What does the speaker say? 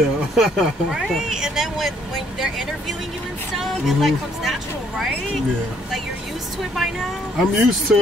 Right? And then when they're interviewing you and stuff, it like comes natural, right? Yeah. Like you're used to it by now? I'm used to